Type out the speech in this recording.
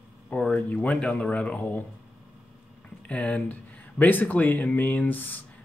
Or you went down the rabbit hole. And basically it means